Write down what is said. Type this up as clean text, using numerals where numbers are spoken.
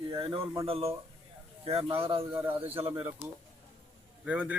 ఈ ఐనవోలు మండలంలో కేఆర్ నాగరాజు గారి ఆదేశాల మేరకు రేవంత్.